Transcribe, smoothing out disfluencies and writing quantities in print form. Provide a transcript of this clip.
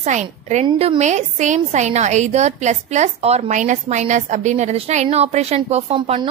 Sign ரெண்டுமே same Saina, either plus plus or minus minus அப்படின்னு இருந்துச்சுன்னா என்ன ஆப்ரேஷன் பெர்ஃபார்ம் பண்ணும்?